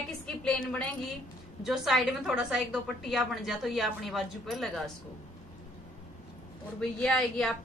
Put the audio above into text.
इसकी प्लेन बनेगी, जो साइड में थोड़ा सा एक दो पट्टियां बन जाए तो ये अपनी बाजू पर लगा सको। और भाई ये आएगी।